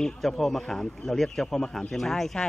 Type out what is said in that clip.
เจ้าพ่อมะขามเราเรียกเจ้าพ่อมะขามใช่ไหม ใช่ใช่